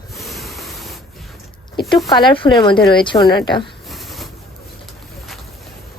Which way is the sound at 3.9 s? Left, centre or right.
Centre.